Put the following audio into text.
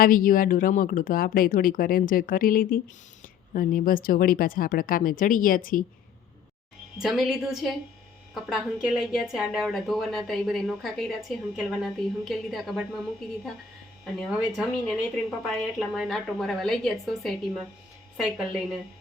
આવી ગયું આડું રમકડું, તો આપણે થોડીક વાર એન્જોય કરી લીધી અને બસ જો વળી પાછા આપણે કામે ચડી ગયા છીએ. જમી લીધું છે, કપડાં હંકેલાઈ ગયા છે, આડાવડા ધોવાના હતા એ બધા નોખા કર્યા છે, હંકેલવાના હતા એ હંકેલ લીધા, કબાટમાં મૂકી દીધા. અને હવે જમીને નેત્રીન પપ્પા એટલામાં એને આટો મારવા લઈ ગયા છે સોસાયટીમાં સાયકલ લઈને.